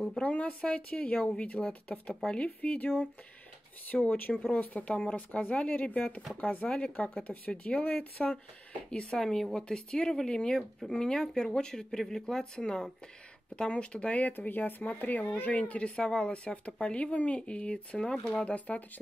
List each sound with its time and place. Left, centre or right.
0.2 s speech: left
6.7 s speech: left
8.2 s speech: centre; by 15.5 s left
15.5 s speech: left